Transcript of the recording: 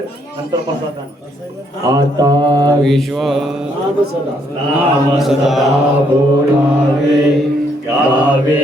नंतर प्रसाद. आता विश्व नाम सदा बोलावे गावे.